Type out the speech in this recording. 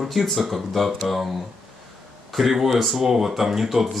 Крутиться, когда там кривое слово, там не тот.